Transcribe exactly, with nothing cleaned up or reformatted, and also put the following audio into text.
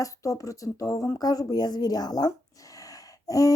сто відсотків вам кажу, бо я звіряла. Е,